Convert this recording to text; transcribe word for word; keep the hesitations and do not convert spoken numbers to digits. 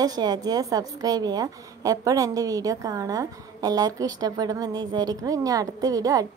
Share ചെയ്യുക, subscribe ചെയ്യുക. എപ്പോഴും എന്റെ വീഡിയോ കാണുക. എല്ലാവർക്കും ഇഷ്ടപ്പെടുമെന്ന് വിചാരിക്കുന്നു. ഇനി അടുത്ത വീഡിയോ.